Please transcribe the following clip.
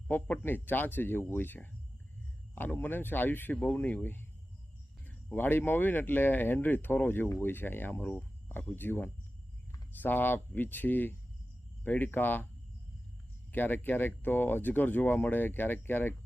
પોપટની ચાંચ જેવું હોય છે. આનું મને એમ છે આયુષ્ય બહુ નહીં હોય. વાડીમાં હોય ને એટલે હેનરી થોરો જેવું હોય છે અહીંયા અમારું આખું જીવન. સાપ, વીછી, પૈડકા, ક્યારેક ક્યારેક તો અજગર જોવા મળે, ક્યારેક ક્યારેક.